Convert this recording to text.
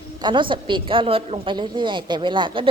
การลด speed ก็ลดลงไปเรื่อยๆ แต่เวลาก็